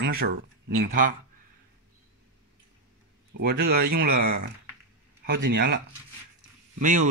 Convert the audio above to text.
个手拧它。我这个用了好几年了，没有。